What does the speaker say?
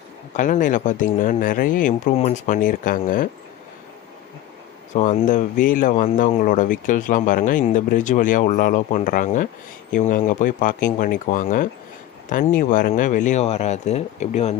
கல்லணையில் பார்த்திங்கன்னா நிறைய இம்ப்ரூவ்மெண்ட்ஸ் பண்ணியிருக்காங்க. ஸோ அந்த வேல வந்தவங்களோட விக்கல்ஸ்லாம் பாருங்கள், இந்த பிரிட்ஜ் வழியாக உள்ள அலோவ் பண்ணுறாங்க. இவங்க அங்கே போய் பார்க்கிங் பண்ணிக்குவாங்க. தண்ணி பாருங்கள், வெளியே வராது, எப்படி வந்து.